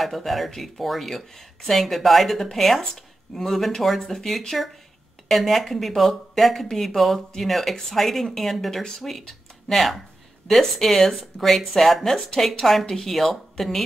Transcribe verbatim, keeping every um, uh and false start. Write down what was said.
Type of energy for you. Saying goodbye to the past, moving towards the future, and that can be both, that could be both, you know, exciting and bittersweet. Now, this is Great Sadness. Take time to heal. The need